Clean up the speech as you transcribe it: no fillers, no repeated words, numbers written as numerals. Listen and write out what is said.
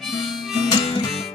(no speech)